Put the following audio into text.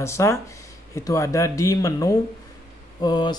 Bahasa itu ada di menu.